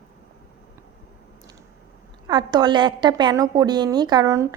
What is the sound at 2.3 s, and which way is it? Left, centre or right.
A woman's voice, centre.